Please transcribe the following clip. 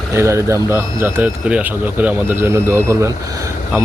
এই গাড়িতে আমরা যাতায়াত করি, আসা যাওয়া করে। আমাদের জন্য দোয়া করবেন।